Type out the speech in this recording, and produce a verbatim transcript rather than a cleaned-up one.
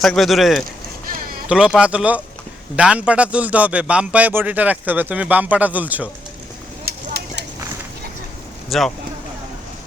থাকবে দূরে। তোলো, পা তোলো। ডান পাটা তুলতে হবে, বাম পায়ে বডিটা রাখতে হবে। তুমি বাম পাটা তুলছো। যাও।